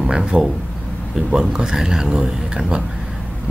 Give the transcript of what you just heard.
Mảng phụ thì vẫn có thể là người hay cảnh vật.